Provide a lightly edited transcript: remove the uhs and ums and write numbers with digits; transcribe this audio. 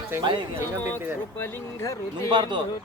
ನುಂಗ್ಬಾರ್ದು.